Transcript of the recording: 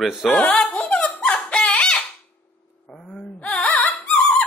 그랬어? 아이.